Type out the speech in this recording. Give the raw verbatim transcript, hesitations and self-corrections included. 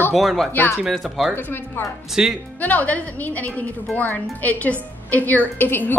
You're born, what, thirteen yeah. minutes apart? thirteen minutes apart. See? No, no, that doesn't mean anything if you're born. It just, if you're, if you.